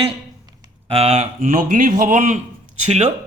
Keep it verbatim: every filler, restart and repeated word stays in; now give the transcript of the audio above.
নগ্নি ভবন ছিল।